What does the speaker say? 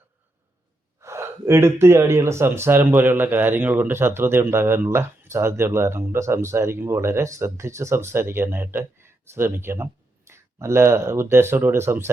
എടുത്തു ചാടിയുള്ള സംസാരം പോലെയുള്ള കാര്യങ്ങൾ കൊണ്ട് ശത്രുത ഉണ്ടാകാനുള്ള സാധ്യതയുള്ള കാരണം കൊണ്ട് സംസാരിക്കുമ്പോൾ വളരെ ശ്രദ്ധിച്ച് സംസാരിക്കാനായിട്ട് ശ്രമിക്കണം. നല്ല ഉദ്ദേശത്തോടുകൂടി.